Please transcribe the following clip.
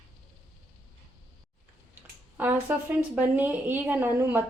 So friends, ಬನ್ನಿ, ಈಗ ನಾನು.